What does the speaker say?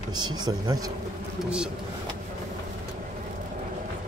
シーサーいないじゃん。どうしちゃった。